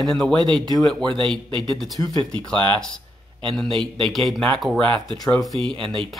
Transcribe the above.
And then the way they do it, where they did the 250 class, and then they gave McElrath the trophy, and they